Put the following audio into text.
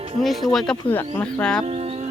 นี่คือวัดกระเผือกนะครับ